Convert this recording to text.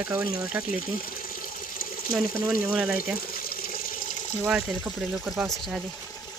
एका वन्नीवर टाकली ती, दोन्ही पण वन्नी उन्हाला त्या. हे वाळतील कपडे लवकर पावसाच्या आधी.